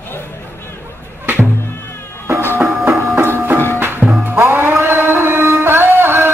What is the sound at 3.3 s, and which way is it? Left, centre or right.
Music, right.